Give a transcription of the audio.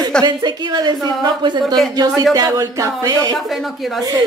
Pensé que iba a decir, no, pues entonces yo sí te hago el café. No, yo café no quiero hacer.